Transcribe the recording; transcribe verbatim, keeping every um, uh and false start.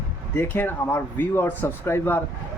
দেখেন, আমার viewer, subscriber.